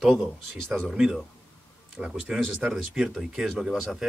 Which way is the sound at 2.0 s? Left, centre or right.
Centre.